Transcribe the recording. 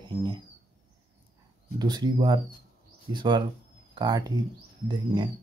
देखेंगे। दूसरी बार इस बार काट ही देंगे।